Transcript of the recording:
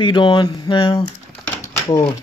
Feet on now. Oh.